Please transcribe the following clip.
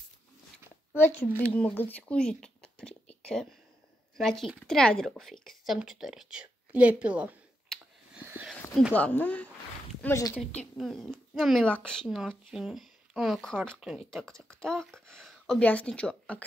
Već bi mogli skužiti otprilike. Znači, treba Drofix, sam ću to reći. Ljepilo. Uglavnom, možete biti, znam i lakši način, ono karton i tak, tak, tak. Objasnit ću ako.